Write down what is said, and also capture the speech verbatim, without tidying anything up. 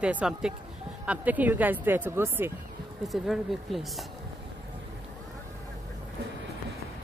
There, so I'm taking I'm taking you guys there to go see. It's a very big place.